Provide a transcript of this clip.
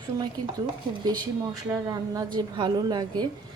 সময় কিন্তু খুব বেশি মশলা রান্না যে ভালো লাগে।